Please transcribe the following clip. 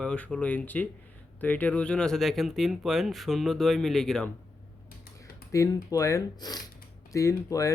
16 ইঞ্চি। তো এটার ওজন আছে দেখেন 3.02 মিলিগ্রাম, 3.